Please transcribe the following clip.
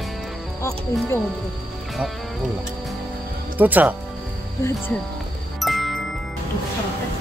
아, 은경 어디 갔지? 아, 몰라. 도착. 그치.